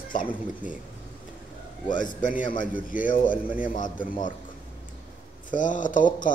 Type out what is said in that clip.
تطلع منهم اتنين، واسبانيا مع جورجيا وألمانيا مع الدنمارك. فأتوقع.